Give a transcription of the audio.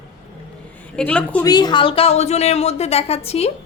এগুলো খুবই হালকা ওজনের মধ্যে দেখাচ্ছি।